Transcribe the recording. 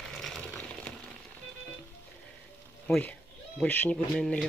Ой, больше не буду, наверное, наливать.